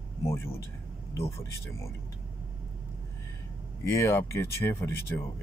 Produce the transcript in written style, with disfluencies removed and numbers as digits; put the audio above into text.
मौजूद हैं, दो फरिश्ते मौजूद हैं। ये आपके 6 फरिश्ते हो गए।